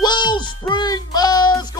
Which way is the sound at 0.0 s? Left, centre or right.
Centre.